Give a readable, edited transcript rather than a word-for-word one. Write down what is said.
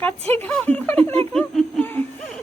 কাছে কেমন করে দেখো।